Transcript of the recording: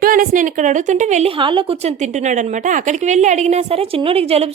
అనేసి నేను ఇక్కడ అడుగుతుంటే వెళ్ళి హాల్లో కూర్చొని తింటున్నాడు అనమాట. అక్కడికి వెళ్ళి అడిగినా సరే చిన్నోడికి జలుబు.